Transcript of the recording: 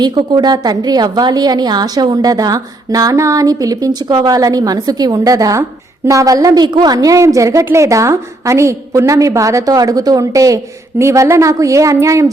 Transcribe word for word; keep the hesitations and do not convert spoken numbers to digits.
మీకు కూడా తండ్రి అవ్వాలి అని ఆశ ఉండదా? నానా అని పిలిపించుకోవాలని మనసుకి ఉండదా? నా వల్ల మీకు అన్యాయం జరగట్లేదా అని పున్నమి బాధతో అడుగుతూ ఉంటే, నీ వల్ల నాకు ఏ అన్యాయం.